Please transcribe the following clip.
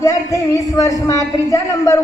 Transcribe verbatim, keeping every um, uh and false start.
અગિયારથી વીસ વર્ષમાં ત્રીજા નંબર.